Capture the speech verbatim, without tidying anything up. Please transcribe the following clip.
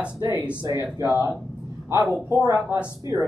Days, saith God, I will pour out my spirit.